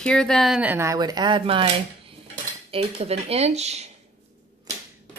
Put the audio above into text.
Here then, and I would add my 1/8 of an inch.